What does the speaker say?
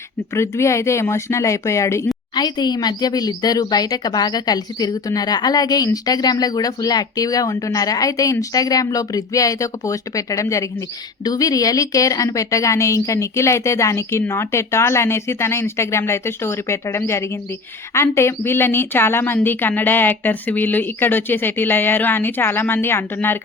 పృథ్వీ అయితే ఎమోషనల్ అయిపోయాడు. అయితే ఈ మధ్య వీళ్ళిద్దరూ బయట బాగా కలిసి తిరుగుతున్నారా, అలాగే ఇన్స్టాగ్రామ్లో కూడా ఫుల్ యాక్టివ్గా ఉంటున్నారా. అయితే ఇన్స్టాగ్రామ్లో పృథ్వీ అయితే ఒక పోస్ట్ పెట్టడం జరిగింది. Do we really care అని పెట్టగానే ఇంకా నిఖిల్ అయితే దానికి not at all అనేసి తన ఇన్స్టాగ్రామ్లో అయితే స్టోరీ పెట్టడం జరిగింది. అంటే వీళ్ళని చాలామంది కన్నడ యాక్టర్స్ వీళ్ళు ఇక్కడ వచ్చి సెటిల్ అయ్యారు అని చాలామంది అంటున్నారు.